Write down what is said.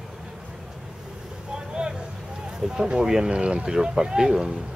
Él tomó bien en el anterior partido.